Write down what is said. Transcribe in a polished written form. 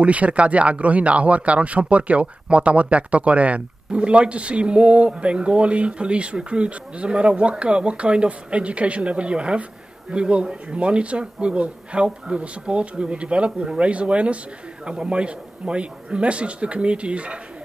পুলিশের কাজে আগ্রহী না হওয়ার কারণ সম্পর্কেও মতামত ব্যক্ত করেন। We would like to see more Bengali police recruits. Doesn't matter what kind of education level you have, we will monitor, we will help, we will support, we will develop, we will raise awareness. And my message to the community is,